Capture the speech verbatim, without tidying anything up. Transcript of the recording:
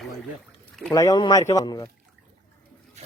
লাগে মার খেয়ে।